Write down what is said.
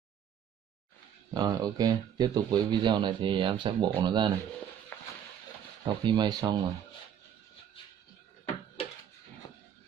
Rồi ok, tiếp tục với video này thì em sẽ bổ nó ra này. Sau khi may xong rồi.